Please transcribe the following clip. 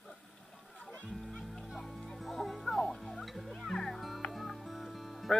Where are you going?